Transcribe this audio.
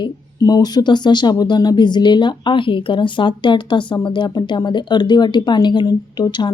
मऊसूत असा साबुदाणा भिजलेला आहे, कारण 7 ते 8 तासामध्ये आपण त्यामध्ये अर्धी वाटी पाणी घालून तो छान.